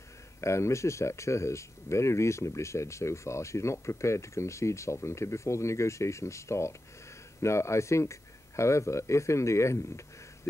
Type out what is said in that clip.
And Mrs. Thatcher has very reasonably said so far she's not prepared to concede sovereignty before the negotiations start. Now, I think, however, if in the end